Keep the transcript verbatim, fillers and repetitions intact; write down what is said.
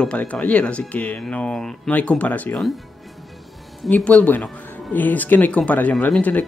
Ropa de caballero, así que no, no hay comparación. Y pues bueno, es que no hay comparación, realmente no hay.